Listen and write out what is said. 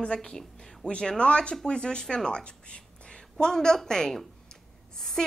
Aqui os genótipos e os fenótipos. Quando eu tenho C.